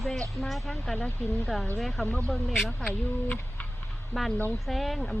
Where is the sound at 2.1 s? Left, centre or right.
Left.